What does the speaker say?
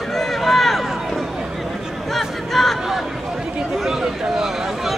Qui était payé tout à l'heure?